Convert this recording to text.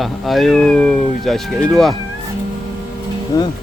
아유, 이 자식아, 이리 와. 어?